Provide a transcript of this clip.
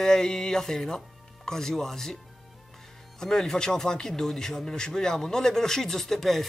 Athena, quasi quasi. Almeno li facciamo fare anche i 12, almeno ci proviamo. Non le velocizzo ste.